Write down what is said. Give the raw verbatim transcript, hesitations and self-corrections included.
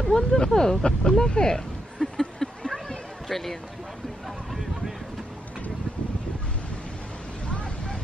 Wonderful. Love it. Brilliant.